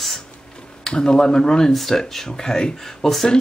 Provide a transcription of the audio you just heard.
And the lemon running stitch, okay. Well, since